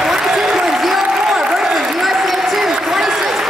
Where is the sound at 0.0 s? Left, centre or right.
Centre.